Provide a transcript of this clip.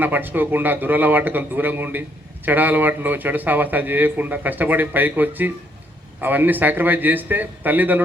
పట్టించుకోకుండా దురలవాటుకు దూరంగా ఉండి చెడు అలవాట్లు చెడు సావాసాలు చేయకుండా కష్టపడి పైకి వచ్చి అవన్నీ సాక్రిఫైస్ చేస్తే తల్లిదండ్రులు.